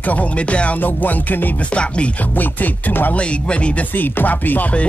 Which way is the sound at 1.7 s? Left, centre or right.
Left.